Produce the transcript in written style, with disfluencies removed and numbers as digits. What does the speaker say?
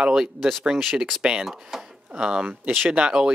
The spring should expand. It should not always.